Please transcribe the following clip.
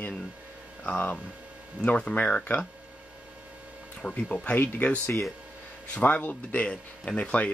North America, where people paid to go see it. Survival of the Dead, and they played.